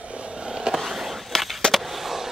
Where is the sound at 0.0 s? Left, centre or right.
Right.